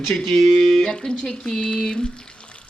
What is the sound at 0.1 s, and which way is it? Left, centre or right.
Speech, centre.